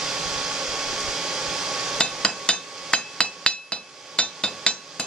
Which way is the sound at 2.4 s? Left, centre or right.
Left.